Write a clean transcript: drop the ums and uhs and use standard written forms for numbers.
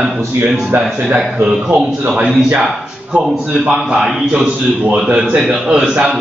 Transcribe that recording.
不是原子弹，所以在可控制的环境下，控制方法一就是我的这个235。